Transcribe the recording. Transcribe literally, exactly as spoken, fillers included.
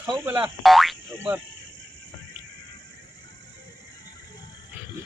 ખાવ પેલા બરોબર.